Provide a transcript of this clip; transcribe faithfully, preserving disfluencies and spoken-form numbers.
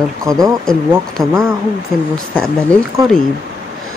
قضاء الوقت معهم في المستقبل القريب.